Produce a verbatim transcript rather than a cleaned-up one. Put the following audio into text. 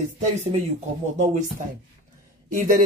Tell you say make you comot, no waste time. If they.